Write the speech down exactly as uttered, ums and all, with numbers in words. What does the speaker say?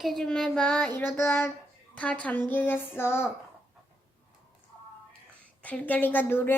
좀 해봐. 이러다 다 잠기겠어. 달걀이가 노래.